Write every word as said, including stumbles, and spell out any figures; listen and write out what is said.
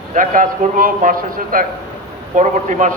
যা কাজ করব মাস শেষে তা পরবর্তী মাস।